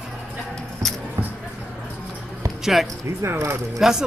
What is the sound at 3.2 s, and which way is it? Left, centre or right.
Speech, right.